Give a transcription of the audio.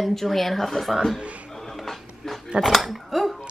And Julianne Hough is on. That's fun. Ooh.